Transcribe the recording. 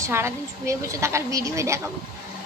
সারাদিন শুয়ে বসে থাকার ভিডিওই দেখাবো।